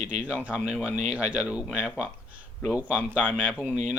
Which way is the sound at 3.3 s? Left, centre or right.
Right.